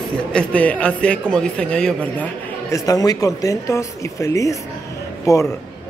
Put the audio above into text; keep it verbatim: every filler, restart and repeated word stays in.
Este, así es como dicen ellos, ¿verdad? Están muy contentos y felices por